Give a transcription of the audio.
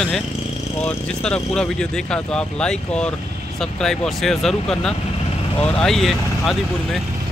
है। और जिस तरह पूरा वीडियो देखा तो आप लाइक और सब्सक्राइब और शेयर ज़रूर करना। और आइए आदिपुर में।